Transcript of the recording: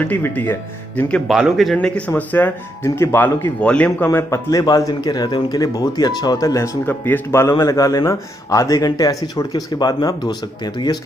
Positivity है। जिनके बालों के झड़ने की समस्या है, जिनके बालों की वॉल्यूम कम है, पतले बाल जिनके रहते हैं, उनके लिए बहुत ही अच्छा होता है लहसुन का पेस्ट बालों में लगा लेना, आधे घंटे ऐसी छोड़ के उसके बाद में आप धो सकते हैं। तो ये उसके।